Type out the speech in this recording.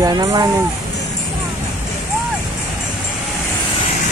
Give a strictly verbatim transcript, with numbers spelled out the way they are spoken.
Ana maning.